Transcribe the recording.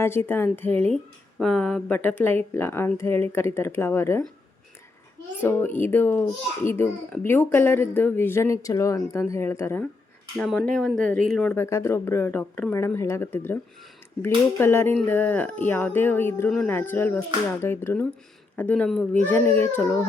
ಅಪರಾಜಿತ ಅಂತ ಹೇಳಿ, ಬಟರ್ಫ್ಲೈ ಅಂತ ಹೇಳಿ ಕರೀತಾರೆ ಫ್ಲವರ್. ಸೊ ಇದು ಬ್ಲೂ ಕಲರ್ದು ವಿಷನಿಗೆ ಚಲೋ ಅಂತಂದು ಹೇಳ್ತಾರೆ. ನಾ ಮೊನ್ನೆ ಒಂದು ರೀಲ್ ನೋಡಬೇಕಾದ್ರೆ ಒಬ್ಬರು ಡಾಕ್ಟ್ರ್ ಮೇಡಮ್ ಹೇಳಕತ್ತಿದ್ರು, ಬ್ಲೂ ಕಲರಿಂದ ಯಾವುದೇ ಇದ್ರೂ, ನ್ಯಾಚುರಲ್ ವಸ್ತು ಯಾವುದೇ ಇದ್ರೂ ಅದು ನಮ್ಮ ವಿಷನ್ಗೆ ಚಲೋ.